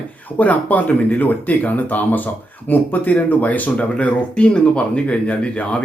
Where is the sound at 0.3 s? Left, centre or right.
Left.